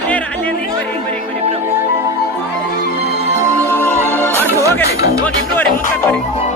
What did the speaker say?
ಅಲ್ಲೇ ಹಿಂಗ್ ಬರ್ರಿ, ಹಿಂಗ್ ಬರ್ರಿ, ಹಿಂಗ್ ಬರ್ರಿ ಇಬ್ರು. ಹೋಗಲಿ, ಹೋಗಿ ಇಬ್ರು ಬರ್ರಿ, ಮುಂದೆ ಬರ್ರಿ.